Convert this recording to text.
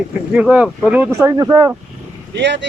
Thank you, sir. Saludo sa inyo, sir. Ingat.